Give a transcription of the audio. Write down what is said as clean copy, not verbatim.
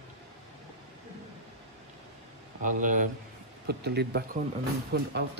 I'll put the lid back on and then put out.